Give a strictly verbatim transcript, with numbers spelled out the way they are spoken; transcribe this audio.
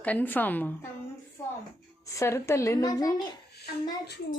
Confirm. Confirm. సరే తల్లి, నువ్వు. అమ్మ.